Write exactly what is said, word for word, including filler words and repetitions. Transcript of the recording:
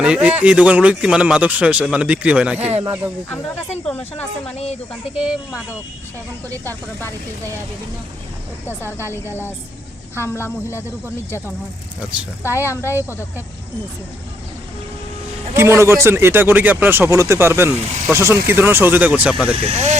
মানে এই- এই দোকানগুলো কি মানে মাদক স- মানে বিক্রি হয় নাকি? হ্যাঁ, মাদক বিক্রি। আমার কাছে ইনফরমেশন আছে, মানে এই দোকান থেকে মাদক সেবন করি, তারপরে বাড়িতে যায় বিভিন্ন অত্যাচার, গালিগালাজ, হামলা, মহিলাদের উপর নির্যাতন হয়। আচ্ছা, তাই আমরা এই পদক্ষেপ নিয়েছি। কি মনে করছেন, এটা করে কি আপনারা সফল হতে পারবেন? প্রশাসন কি ধরনের সহযোগিতা করছে আপনাদেরকে? হ্যাঁ।